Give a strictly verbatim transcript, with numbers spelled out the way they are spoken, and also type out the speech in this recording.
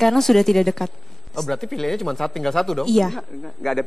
Karena sudah tidak dekat. Oh, berarti pilihannya cuma satu, tinggal satu dong? Iya. Enggak, enggak, enggak ada.